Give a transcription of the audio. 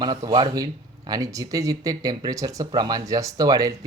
वाढ होईल आणि जिथे जिथे टेम्परेचरचं प्रमाण जास्त वाढेल.